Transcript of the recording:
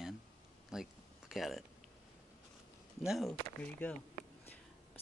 Like, look at it. No, where'd you go?